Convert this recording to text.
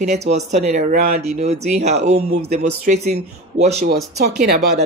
Queenette was turning around, you know, doing her own moves, demonstrating what she was talking about.